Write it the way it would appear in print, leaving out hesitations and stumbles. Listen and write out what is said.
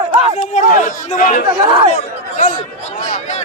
10 নম্বর। চল।